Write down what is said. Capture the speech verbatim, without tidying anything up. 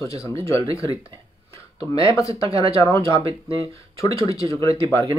सोचे समझे ज्वेलरी खरीदते हैं। तो मैं बस इतना कहना चाह रहा हूँ, जहाँ पे इतने छोटी छोटी चीज़ों के लिए इतनी बार्गेनिंग।